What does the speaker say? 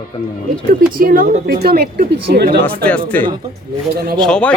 একটু পিছিয়ে নাও প্রীতম, একটু পিছিয়ে নাও। আস্তে আস্তে সবাই।